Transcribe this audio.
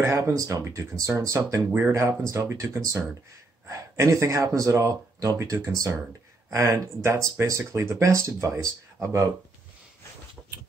Happens, don't be too concerned. Something weird happens, don't be too concerned. Anything happens at all, don't be too concerned. And that's basically the best advice about.